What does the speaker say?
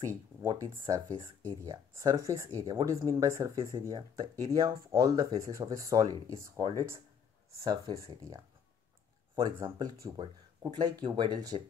See what is surface area. Surface area, what is mean by surface area? The area of all the faces of a solid is called its surface area. For example, cuboid. कुठलाही क्युबॉइडल shape.